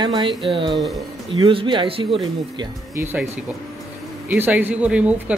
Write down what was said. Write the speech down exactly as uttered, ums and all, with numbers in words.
I U S B I C को remove किया, इस आई सी को इस आई सी को रिमूव कर।